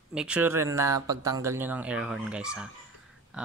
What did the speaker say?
Make sure rin na pagtanggal nyo ng air horn guys ha.